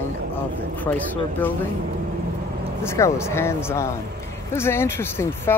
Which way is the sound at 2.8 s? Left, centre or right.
Centre.